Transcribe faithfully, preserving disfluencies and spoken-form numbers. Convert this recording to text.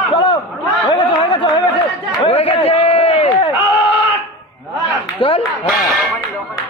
চলো, হয়ে গেছে হয়ে গেছে হয়ে গেছে হয়ে গেছে, চল। হ্যাঁ।